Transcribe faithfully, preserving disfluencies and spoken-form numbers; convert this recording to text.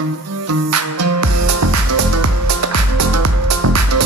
(no speech)